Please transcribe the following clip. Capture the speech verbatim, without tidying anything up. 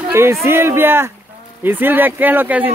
Y Silvia, y Silvia, ¿qué es lo que